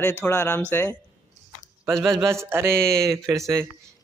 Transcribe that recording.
अरे थोड़ा आराम से, बस बस बस। अरे फिर से।